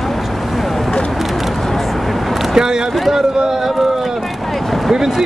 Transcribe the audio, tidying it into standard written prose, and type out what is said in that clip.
Connie, have you thought of ever, we've been seeing